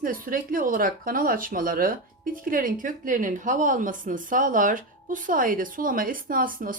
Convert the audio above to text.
Sürekli olarak kanal açmaları bitkilerin köklerinin hava almasını sağlar. Bu sayede sulama esnasında